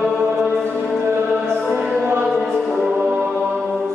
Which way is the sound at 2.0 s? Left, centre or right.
Right.